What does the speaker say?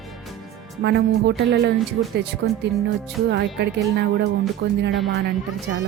మనము హోటళ్ళలో నుంచి కూడా తెచ్చుకొని తినొచ్చు, ఎక్కడికి వెళ్ళినా కూడా వండుకొని తినడమా అని అంటారు చాలా.